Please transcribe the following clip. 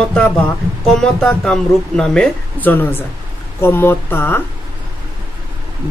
বা কমতা কামৰূপ নামে জনা যায়। কমতা।